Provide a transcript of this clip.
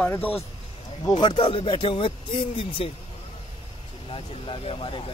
हमारे दोस्त भूख हड़ताल में बैठे हुए हैं 3 दिन से। चिल्ला चिल्ला के हमारे।